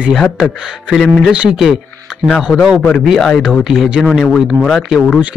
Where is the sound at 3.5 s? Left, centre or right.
Centre.